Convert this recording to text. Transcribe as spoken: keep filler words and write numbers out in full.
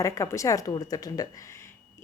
അര കപ്പ് ചേർത്ത് കൊടുത്തിട്ടുണ്ട്.